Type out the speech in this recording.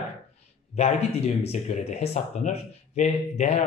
Vergi dilimimize göre de hesaplanır ve değer